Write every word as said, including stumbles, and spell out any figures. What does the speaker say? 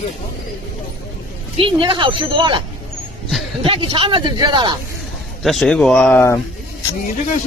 比你那个好吃多了。你再给尝尝就知道了。这水果，你这个。